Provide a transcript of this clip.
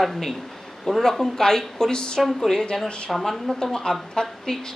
নেই। কোনো রকম কায়িক পরিশ্রম করে যেন সামান্যতম আধ্যাত্মিক।